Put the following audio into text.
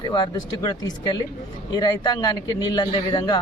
వారి దృష్టికి కూడా తీసుకెళ్లి ఈ రైతాంగానికి నీళ్లు అందే విధంగా.